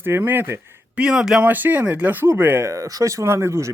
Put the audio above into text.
Мити. Піна для машини, для шуби, щось вона не дуже.